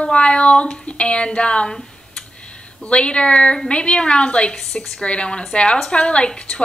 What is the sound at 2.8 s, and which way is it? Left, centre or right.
Speech, left.